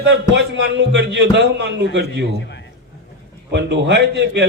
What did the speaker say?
5 માનનું કરજો, 10 માનનું કરજો, પણ ડોહાએ જે.